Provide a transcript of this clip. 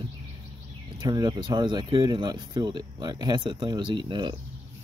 And turned it up as hard as I could and like filled it. Like half that thing was eaten up.